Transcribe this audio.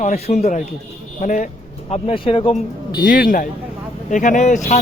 অনেক সুন্দর আর কি, মানে আপনার সেরকম ভিড় নাই এখানে।